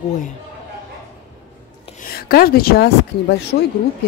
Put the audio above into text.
Каждый час к небольшой группе.